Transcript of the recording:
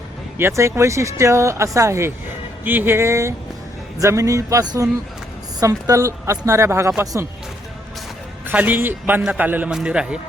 याचं एक वैशिष्ट्य असं आहे की हे जमिनीपासून समतल असणाऱ्या भागापासून खाली बांधण्यात आलेलं मंदिर आहे.